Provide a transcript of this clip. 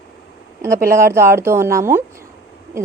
ఇంకా పిల్లగాడితో ఆడుతూ ఉన్నాము.